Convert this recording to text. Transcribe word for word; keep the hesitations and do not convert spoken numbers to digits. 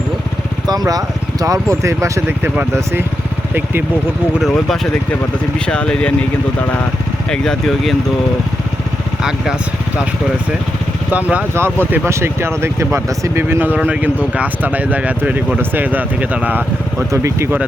তো আমরা যাওয়ার পথে এই পাশে দেখতে পারতেছি একটি পুকুর, পুকুরের ওই পাশে দেখতে পারতেছি বিশাল এরিয়া নিয়ে কিন্তু তারা এক জাতীয় কিন্তু আখ গাছ চাষ করেছে। তো আমরা যাওয়ার পথে পাশে একটি আরও দেখতে পারতেছি বিভিন্ন ধরনের কিন্তু গাছ তারা এই জায়গায় তৈরি করেছে, এই জায়গা থেকে তারা হয়তো বিক্রি করে।